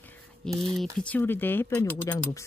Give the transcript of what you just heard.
이 비치후리대 햇볕 요구량